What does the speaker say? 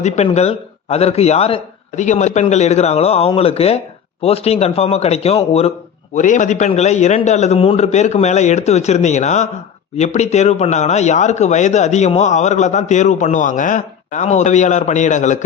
மதிப்பெண்கள், அதற்கு யார் அதிக மதிப்பெண்கள் எடுக்கிறாங்களோ அவங்களுக்கு போஸ்டிங் கன்ஃபார்மாக கிடைக்கும். ஒரே மதிப்பெண்களை 2 அல்லது 3 பேருக்கு மேலே எடுத்து வச்சுருந்தீங்கன்னா எப்படி தேர்வு பண்ணாங்கன்னா, யாருக்கு வயது அதிகமோ அவர்களை தான் தேர்வு பண்ணுவாங்க கிராம உதவியாளர் பணியிடங்களுக்கு.